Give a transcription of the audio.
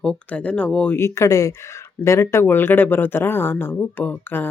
ಹೋಗ್ತಾ ಇದೆ. ನಾವು ಈ ಕಡೆ ಡೈರೆಕ್ಟಾಗಿ ಒಳಗಡೆ ಬರೋ ಥರ ನಾವು.